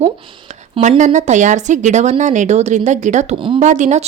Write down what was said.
ಮಣ್ಣನ್ನು ತಯಾರಿಸಿ ಗಿಡವನ್ನು ನೆಡೋದ್ರಿಂದ ಗಿಡ ತುಂಬ ದಿನ.